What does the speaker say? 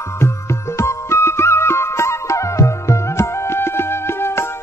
(no speech)